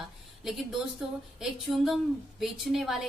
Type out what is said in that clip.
लेकिन दोस्तों, एक च्युइंगम बेचने वाले।